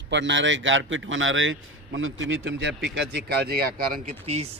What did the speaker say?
पडणार आहे, गारपीट होणार आहे. म्हणून तुम्ही तुमच्या पिकाची काळजी घ्या, कारण की 30.